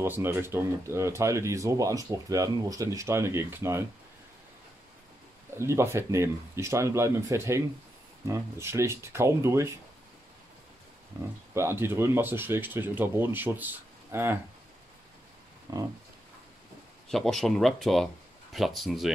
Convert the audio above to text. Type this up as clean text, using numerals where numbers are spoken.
Sowas in der Richtung. Teile, die so beansprucht werden, wo ständig Steine gegenknallen. Lieber Fett nehmen. Die Steine bleiben im Fett hängen. Ne? Es schlägt kaum durch. Ja? Bei Antidröhnmasse, Schrägstrich, unter Bodenschutz. Ja. Ich habe auch schon Raptor platzen sehen.